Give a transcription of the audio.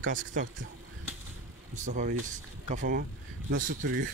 Kaskı taktı. Mustafa Reis kafama nasıl duruyor?